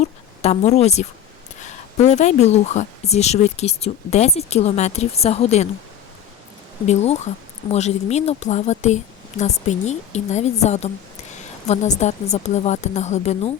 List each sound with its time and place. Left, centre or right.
0.0 s a woman's voice: left
6.8 s speech: left